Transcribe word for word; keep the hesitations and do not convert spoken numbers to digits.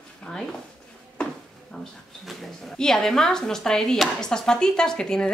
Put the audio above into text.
Ahí. Vamos a subirle esto. Y además nos traería estas patitas que tiene.